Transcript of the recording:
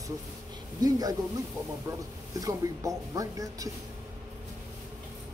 Sisters. You ain't got to go look for my brother. It's going to be bought right there to you.